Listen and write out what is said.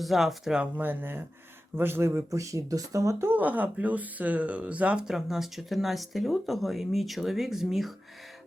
Завтра в мене важливий похід до стоматолога, плюс завтра в нас 14 лютого, і мій чоловік зміг